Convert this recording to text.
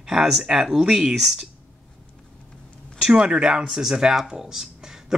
Has at least 200 ounces of apples. The